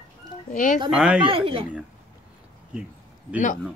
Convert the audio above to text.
Es. Ay, Dios mío. ¿Quién? Digo, no.